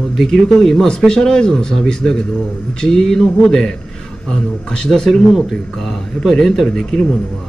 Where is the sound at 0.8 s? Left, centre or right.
Left.